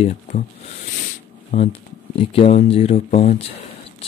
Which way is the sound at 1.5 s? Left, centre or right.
Left.